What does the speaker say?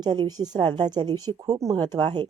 दिवशी, श्राद्धाच्या दिवशी खूप महत्त्व आहे.